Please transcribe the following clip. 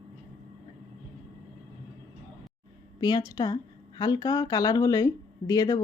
পেঁয়াজটা হালকা কালার হলেই দিয়ে দেব।